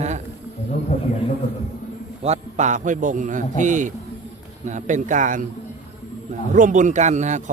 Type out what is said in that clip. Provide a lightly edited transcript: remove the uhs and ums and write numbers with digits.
ลงทะเบียนลง วัดป่าห้วยบงนะที่ นะเป็นการ นะร่วมบุญกันนะ